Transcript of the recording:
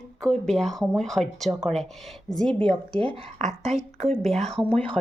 বেয়া সময় সহ্য কৰে, যি ব্যক্তিয়ে আটাইতকৈ বেয়া সময়।